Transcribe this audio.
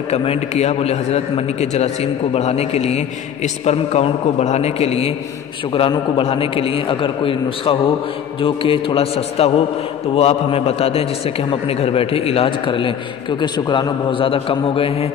Comment किया, बोले हज़रत मनी के जरासीम को बढ़ाने के लिए, स्पर्म काउंट को बढ़ाने के लिए, शुक्राणु को बढ़ाने के लिए अगर कोई नुस्खा हो जो कि थोड़ा सस्ता हो तो वो आप हमें बता दें, जिससे कि हम अपने घर बैठे इलाज कर लें, क्योंकि शुक्राणु बहुत ज़्यादा कम हो गए हैं।